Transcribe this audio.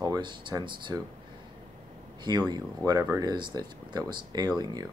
Always tends to heal you of whatever it is that was ailing you.